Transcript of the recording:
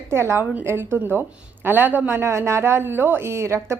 ఎలా వెళ్తుందో అలాగ మన నరాల్లో ఈ రక్త